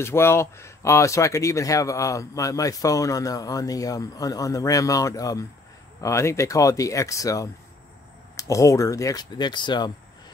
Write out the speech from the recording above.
As well, so I could even have my phone on the RAM mount. I think they call it the X holder, the X.